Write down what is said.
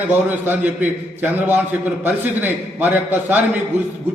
గౌరవిస్తానని చెప్పి చంద్రబాబు చెప్పిన పరిస్థితిని మరి ఒక్కసారి మీకు.